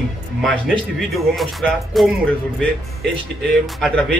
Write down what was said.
Mas neste vídeo eu vou mostrar como resolver este erro através